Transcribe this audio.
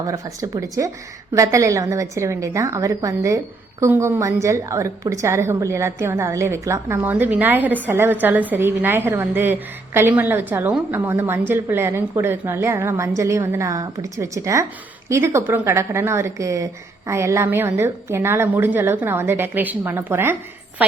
அவரை ஃபஸ்ட்டு பிடிச்சி வெத்தலையில் வந்து வச்சிட வேண்டியதுதான். அவருக்கு வந்து குங்குமம், மஞ்சள், அவருக்கு பிடிச்ச அருகம்புல் எல்லாத்தையும் வந்து அதிலே வைக்கலாம். நம்ம வந்து விநாயகர் சிலை வச்சாலும் சரி, விநாயகர் வந்து களிமண்ணில் வச்சாலும் நம்ம வந்து மஞ்சள் பிள்ளையாரையும் கூட வைக்கணும் இல்லையா? அதனால் மஞ்சளையும் வந்து நான் பிடிச்சி வச்சுட்டேன். இதுக்கப்புறம் கடற்கடன்னு அவருக்கு எல்லாமே வந்து என்னால் முடிஞ்ச அளவுக்கு நான் வந்து டெக்கரேஷன் பண்ண போகிறேன்.